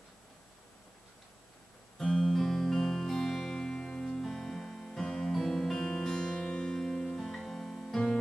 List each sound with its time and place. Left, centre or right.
2.0 s music: centre